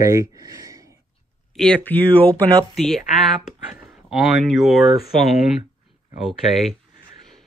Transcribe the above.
Okay. If you open up the app on your phone, okay,